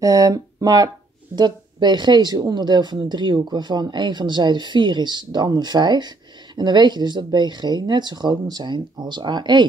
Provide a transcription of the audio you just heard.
Maar dat BG is een onderdeel van een driehoek waarvan een van de zijden 4 is, de andere 5. En dan weet je dus dat BG net zo groot moet zijn als AE.